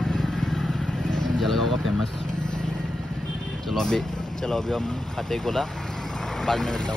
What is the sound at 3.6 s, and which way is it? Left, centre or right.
Speech, centre.